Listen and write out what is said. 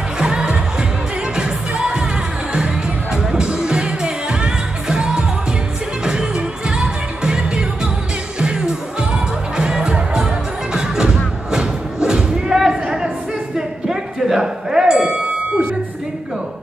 Yes, an assisted kick to the face. Who's it skin go?